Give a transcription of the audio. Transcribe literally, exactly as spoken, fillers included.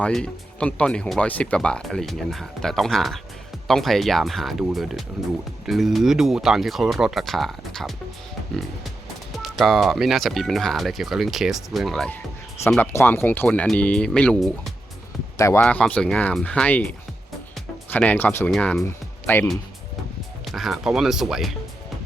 อยต้นๆเนี่ยหกร้อยสิบกว่าบาทอะไรอย่างเงี้ยนะฮะแต่ต้องหาต้องพยายามหาดูหรือดูหรือดูตอนที่เขาลดราคานะครับ อืม ก็ไม่น่าจะมีปัญหาอะไรเกี่ยวกับเรื่องเคสเรื่องอะไรสำหรับความคงทนอันนี้ไม่รู้ แต่ว่าความสวยงามให้ คะแนนความสวยงามเต็ม นะฮะเพราะว่ามันสวย